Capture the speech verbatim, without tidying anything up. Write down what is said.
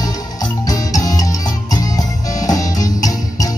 (no speech)